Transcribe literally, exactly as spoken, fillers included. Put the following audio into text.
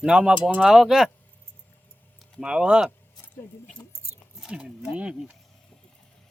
ના માં ફોન આવો કે માવો હ. હમ.